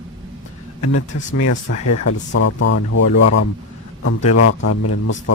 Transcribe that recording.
أن التسمية الصحيحة للسرطان هو الورم، انطلاقا من المصطلح.